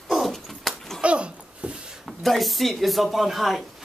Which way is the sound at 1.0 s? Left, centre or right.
Right.